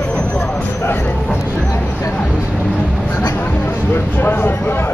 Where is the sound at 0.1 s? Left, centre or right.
Left.